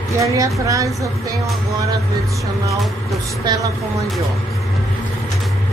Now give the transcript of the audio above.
E ali atrás eu tenho agora a tradicional costela com mandioca.